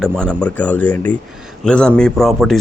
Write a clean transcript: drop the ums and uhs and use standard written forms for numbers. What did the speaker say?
మా నెంబర్కి కాల్ చేయండి. లేదా మీ ప్రాపర్టీ.